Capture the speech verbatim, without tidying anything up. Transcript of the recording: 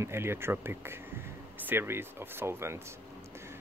Allotropic series of solvents.